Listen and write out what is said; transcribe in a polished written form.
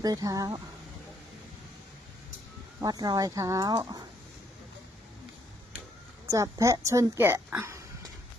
ด้วยเท้า วัดรอยเท้า จับแพะชนแกะ